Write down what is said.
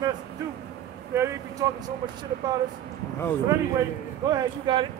Mess do. Yeah, they be talking so much shit about us. But anyway, go ahead, you got it.